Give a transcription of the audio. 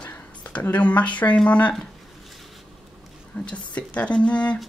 It's got a little mushroom on it. I just sit that in there.